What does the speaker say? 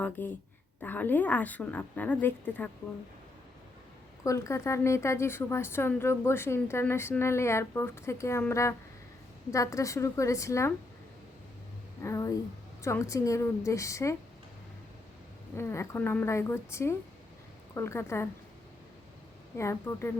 ব্লগে। তাহলে আসুন আপনারা দেখতে থাকুন। কলকাতার নেতাজি সুভাষচন্দ্র বোস ইন্টারন্যাশনাল এয়ারপোর্ট থেকে আমরা যাত্রা শুরু করেছিলাম ওই চংচিংয়ের উদ্দেশ্যে। এখন আমরা এগোচ্ছি কলকাতার এয়ারপোর্টের।